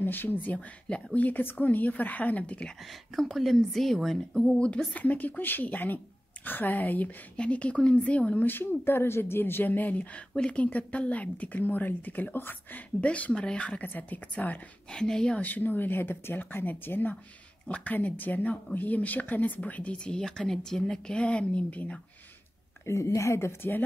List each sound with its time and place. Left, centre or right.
0.0 s speech: left
2.9 s a woman's voice: centre
4.9 s speech: left
7.3 s speech: left
8.5 s speech: left
10.3 s a woman's voice: centre
10.6 s speech: left
13.0 s speech: left
13.8 s speech: left
14.9 s a woman's voice: centre
15.4 s speech: left
22.8 s speech: left